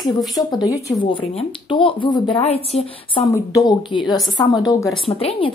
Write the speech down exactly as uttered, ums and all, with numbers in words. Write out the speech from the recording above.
Если вы все подаете вовремя, то вы выбираете самый долгий, самое долгое рассмотрение.